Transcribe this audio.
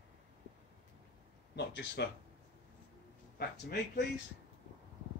Not just for... Back to me, please.